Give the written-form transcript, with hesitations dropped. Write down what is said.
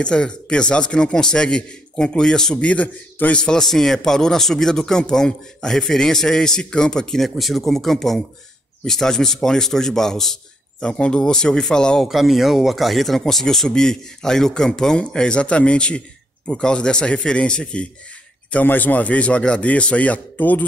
Pesados que não conseguem concluir a subida. Então eles falam assim, parou na subida do Campão. A referência é esse campo aqui, né, conhecido como Campão, o Estádio Municipal Nestor de Barros. Então quando você ouvir falar, ó, o caminhão ou a carreta não conseguiu subir aí no Campão, é exatamente por causa dessa referência aqui. Então mais uma vez eu agradeço aí a todos.